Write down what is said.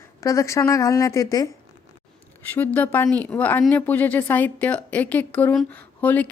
प्रदक्षिणा घालण्यात येते. शुद्ध पाणी व अन्य पूजेचे साहित्य एक एक करून. होलिका.